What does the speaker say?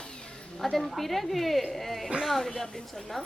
அதன் பிறகு என்ன ஆகுது அப்படின்னு சொன்னா,